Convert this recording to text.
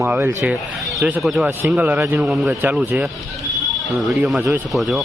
આવેલ છે. જોઈ શકો છો, આ સિંગલ હરાજીનું કામકાજ ચાલુ છે. તમે વિડીયોમાં જોઈ શકો છો.